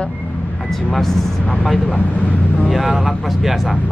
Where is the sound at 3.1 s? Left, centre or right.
Centre.